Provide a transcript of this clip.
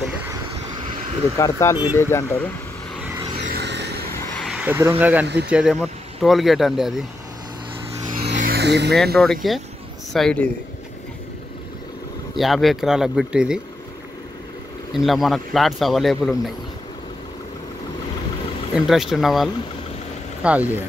ఇది కడ్తాల్ విలేజ్ అంటారు. ఎదురుగా కనిపించేదేమో టోల్ గేట్ అండి. అది ఈ మెయిన్ రోడ్కే సైడ్. ఇది 50 ఎకరాల బిట్ ఇది. ఇందులో మనకు ప్లాట్స్ అవైలబుల్ ఉన్నాయి. ఇంట్రెస్ట్ ఉన్న వాళ్ళు కాల్ చేయండి.